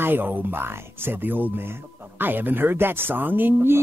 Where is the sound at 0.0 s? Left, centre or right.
Right.